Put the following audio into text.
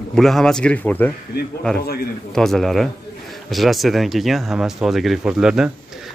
Bular hammasi Greenford, a? Greenford, toza Greenford. Tozalari. Rossiyadan kelgan, hammasi toza Greenfordlardan.